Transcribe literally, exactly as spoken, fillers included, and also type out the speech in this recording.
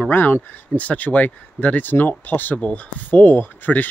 Around in such a way that it's not possible for traditional.